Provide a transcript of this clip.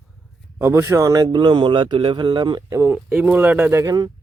অবশ্য অনেকগুলো মূলা তুলে ফেললাম এবং এই মূলাটা দেখেন।